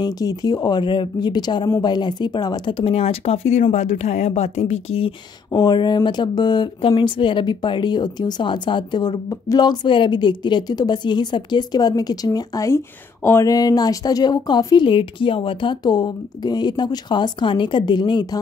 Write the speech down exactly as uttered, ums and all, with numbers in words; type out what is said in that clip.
की थी और ये बेचारा मोबाइल ऐसे ही पड़ा हुआ था, तो मैंने आज काफ़ी दिनों बाद उठाया, बातें भी की और मतलब कमेंट्स वगैरह भी पढ़ रही होती हूँ साथ साथ और व्लॉग्स वगैरह भी देखती रहती हूँ। तो बस यही सब किया। इसके बाद मैं किचन में आई और नाश्ता जो है वो काफ़ी लेट किया हुआ था, तो इतना कुछ ख़ास खाने का दिल नहीं था।